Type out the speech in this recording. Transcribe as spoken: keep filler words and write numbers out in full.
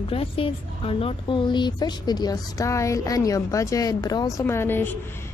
Dresses are not only fits with your style and your budget, but also manage.